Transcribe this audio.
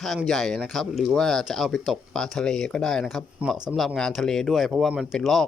ข้างใหญ่นะครับ หรือว่าจะเอาไปตกปลาทะเลก็ได้นะครับ เหมาะสำหรับงานทะเลด้วย เพราะว่ามันเป็นรอก